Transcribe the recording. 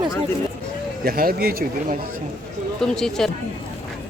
ते हळद घ्यायची होती रे माझी इच्छा. तुमची इच्छा.